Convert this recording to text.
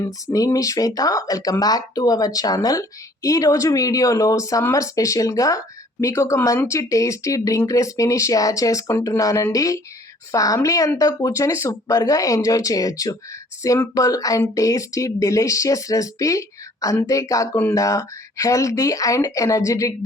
నేను మీ శ్వేత. Welcome back to our channel. ఈరోజు వీడియోలో సమ్మర్ స్పెషల్గా మీకు ఒక మంచి టేస్టీ డ్రింక్ రెసిపీని షేర్ చేసుకుంటున్నానండి. ఫ్యామిలీ అంతా కూర్చొని సూపర్గా ఎంజాయ్ చేయొచ్చు. Simple and tasty delicious recipe, అంతేకాకుండా healthy and energetic.